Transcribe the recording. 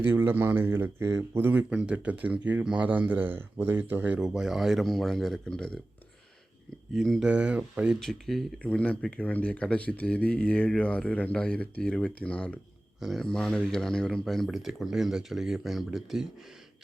மீதியுள்ள மாணவிகளுக்கு புதுமை பெண் திட்டத்தின் கீழ் மாதாந்திர உதவித்தொகை ரூபாய் 1000 வழங்க இருக்கின்றது. இந்த பயிற்சிக்கு விண்ணப்பிக்க வேண்டிய கடைசி தேதி 7/6/2024. மாணவிகள் அனைவரும் பயன்படுத்தி கொண்டு இந்த சலுகையை பயன்படுத்தி.